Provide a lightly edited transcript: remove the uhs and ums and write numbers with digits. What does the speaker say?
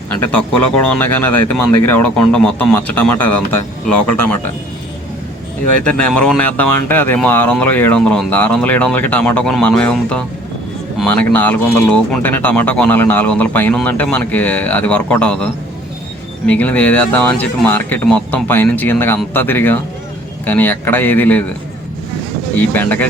అంటే తక్కువలో కూడా ఉన్నా కానీ అదైతే మన దగ్గర ఎవడో కొండ, మొత్తం మచ్చ టమాటా, అదంతా లోకల్ టమాటా. ఇవైతే నెంబర్ 1 వేద్దామంటే అదేమో 600 700 ఉంది. 600 700కి టమాటా కొని మనం ఏమమ్ముతాం? మనకి 400 లోపు ఉంటేనే టమాటా కొనాలి. 400 పైన ఉందంటే మనకి అది వర్కౌట్ అవ్వదు. మిగిలినది ఏది వేద్దామని చెప్పి మార్కెట్ మొత్తం పైనుంచి కిందకి అంతా తిరిగాం, కానీ ఎక్కడా ఏదీ లేదు. ఈ బెండకాయ.